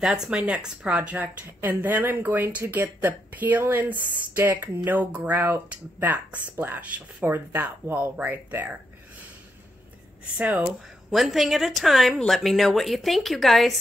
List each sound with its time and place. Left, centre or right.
0.0 s speech: centre
10.3 s speech: centre
11.1 s a woman's voice: centre